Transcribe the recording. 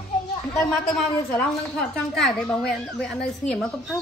ទៅមកទៅមកវាស្រឡងនឹងថតចង់កើតទេបងវាអត់នៅស្ងៀមមកកុំទៅ។